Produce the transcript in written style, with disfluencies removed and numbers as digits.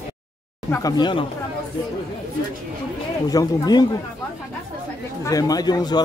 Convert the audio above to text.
Caminhando, ó. Hoje é um domingo. Já é mais de 11 horas.